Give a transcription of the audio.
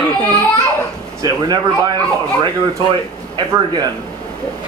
So we're never buying a regular toy ever again.